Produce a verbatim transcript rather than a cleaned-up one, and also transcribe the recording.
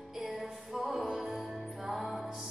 It'll fall upon us.